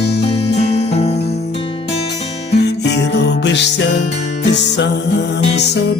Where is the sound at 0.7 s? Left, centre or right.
Left.